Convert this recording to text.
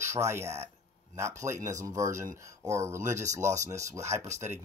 Triad, not Platonism version or religious lostness with hyperstatic